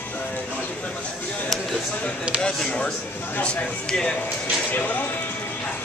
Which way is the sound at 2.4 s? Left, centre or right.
Centre.